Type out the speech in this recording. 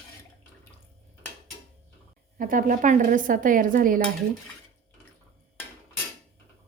आता आपला पांढरा रस्सा तयार झालेला आहे.